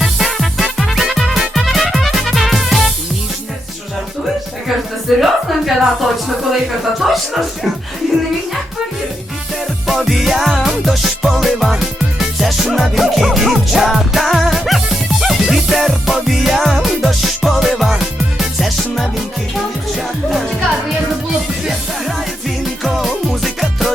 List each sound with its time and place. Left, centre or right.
0.0 s music: centre
5.0 s music: centre
9.8 s music: centre
23.0 s music: centre